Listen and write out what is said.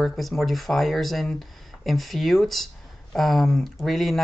Work with modifiers and fields. Really.